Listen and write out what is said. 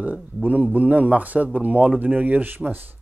Bundan maqsad bir moli dunyoga erishish emas.